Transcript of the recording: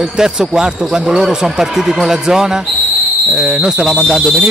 Il terzo quarto, quando loro sono partiti con la zona, noi stavamo andando benissimo.